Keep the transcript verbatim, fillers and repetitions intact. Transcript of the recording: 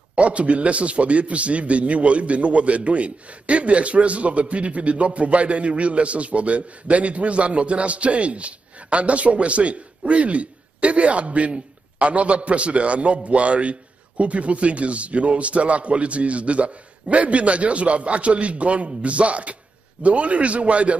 Ought to be lessons for the A P C if they knew what, if they know what they're doing. If the experiences of the P D P did not provide any real lessons for them, then it means that nothing has changed. And that's what we're saying. Really, if he had been another president and not Buhari, who people think is, you know, stellar qualities, this, that, maybe Nigerians would have actually gone berserk. The only reason why they're